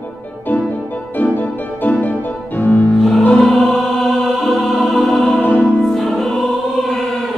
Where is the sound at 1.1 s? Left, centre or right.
Left.